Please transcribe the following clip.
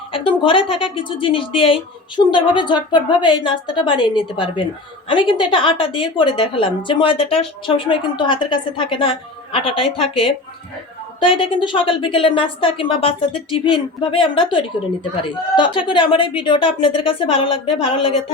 একদম ঘরে থাকা কিছু জিনিস দিয়েই সুন্দরভাবে ঝটপটভাবে এই নাস্তাটা বানিয়ে নিতে পারবেন। আমি কিন্তু এটা আটা দিয়ে করে দেখালাম যে ময়দাটা সবসময় কিন্তু হাতের কাছে থাকে না, আটাটাই থাকে। তো এটা কিন্তু সকাল বিকেলের নাস্তা কিংবা বাচ্চাদের টিফিন ভাবে আমরা তৈরি করে নিতে পারি। তো আশা করি আমার এই ভিডিওটা আপনাদের কাছে ভালো লাগবে। ভালো লেগে